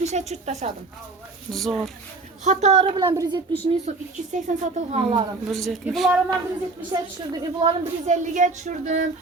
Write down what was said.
170'e tushirib tashladim. Zo'r. Qatori bilan 170 ming so'm, 280 sotilganlarim. 170. Bularni man 170'e tushirdim, bularni 150'ga tushirdim.